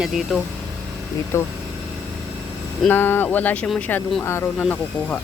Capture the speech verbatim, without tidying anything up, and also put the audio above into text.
Dito. Dito. Na wala siya masyadong araw na nakukuha.